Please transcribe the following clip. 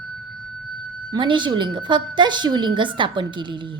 मनी शिवलिंग, फक्त शिवलिंग स्थापन केलेली आहे.